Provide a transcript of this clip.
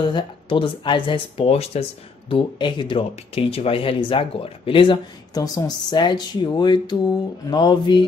todas as respostas do airdrop que a gente vai realizar agora, beleza? Então são 7, 8, 9,